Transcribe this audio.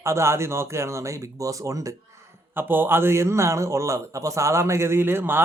അത് ആദ്യം നോക്കുകയാണെന്നുണ്ടെങ്കിൽ ബിഗ് ബോസ് ഉണ്ട്. അപ്പോൾ അത് എന്നാണ് ഉള്ളത്? അപ്പോൾ സാധാരണഗതിയിൽ.